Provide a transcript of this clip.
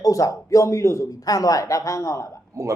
ဥစ္စာကိုပြောမိလို့ဆိုပြီးဖမ်းသွားတယ်ဒါဖမ်းကောင်းလားဗျ။ မဟုတ်။